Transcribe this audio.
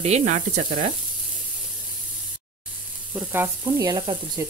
அப்படியே நாட்டு சர்க்கரை, ஒரு 1/4 ஸ்பூன் ஏலக்காய் தூள் சேர்த்து.